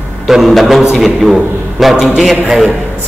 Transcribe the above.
ຕົນດຳລົງຊີວິດຢູ່ເນາະ, ຈຶ່ງຈະເຮັດໃຫ້ສ